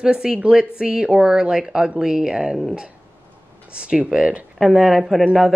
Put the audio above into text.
Christmassy, glitzy, or like ugly and stupid. And then I put another